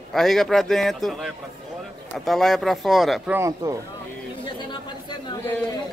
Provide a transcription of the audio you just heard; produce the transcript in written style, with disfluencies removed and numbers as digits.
Barriga pra dentro. Atalaia pra fora. Atalaia pra fora. Pronto. Não aparecer não.